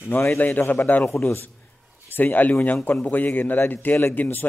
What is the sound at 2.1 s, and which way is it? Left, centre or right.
Speech, left.